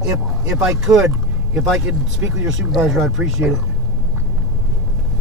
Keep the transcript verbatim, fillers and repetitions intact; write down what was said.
If if I could, if I could speak with your supervisor, I'd appreciate it.